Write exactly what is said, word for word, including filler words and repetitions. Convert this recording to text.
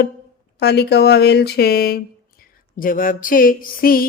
નગરપાલિકાઓ આવેલ છે? જવાબ છે સી.